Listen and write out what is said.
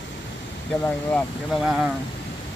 Get.